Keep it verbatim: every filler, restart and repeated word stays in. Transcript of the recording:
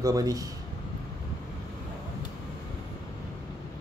Germany.